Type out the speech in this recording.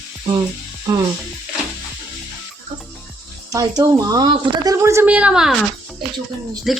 হুম হুম তাই তো মা, কোথায় তেল পড়েছে মেয়ের আমার? এই চোখের নিচে। দেখি।